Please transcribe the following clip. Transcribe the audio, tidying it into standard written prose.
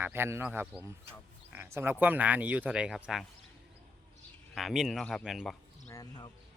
แผ่นเนาะครับผม ครับ สำหรับความหนานี่อยู่เท่าไหร่ครับสร้าง5 มิลเนาะครับแม่นบ่ แม่นครับ